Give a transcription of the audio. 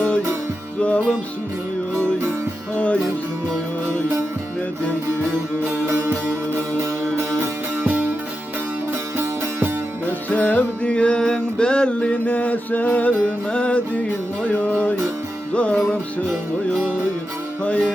Oy, zalimsin oy oy, hainsin oy oy, ne diyeyim oy oy. Ne sevdiğin belli ne sevmediğin oy oy, zalimsin oy oy, hain.